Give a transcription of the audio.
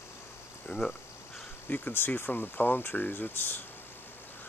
And you can see from the palm trees, it's